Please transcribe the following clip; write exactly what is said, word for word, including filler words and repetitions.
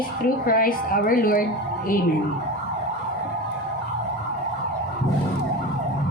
Through Christ our Lord. Amen.